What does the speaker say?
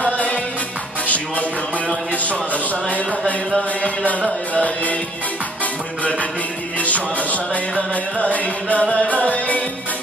Și o cheamă Anișoara, șalai, la, la, la, la, la, la. Mândră de Timișoara, șalai, la, la, la, la, la, la.